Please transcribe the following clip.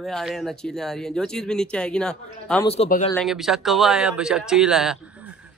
आ रहे हैं ना चीलें आ रही हैं, जो चीज़ भी नीचे आएगी ना हम उसको पकड़ लेंगे, बेशक कौवा आया बेशक चील आया।